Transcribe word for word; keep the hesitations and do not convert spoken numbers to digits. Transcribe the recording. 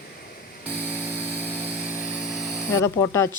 விதை போட்டாச்சு.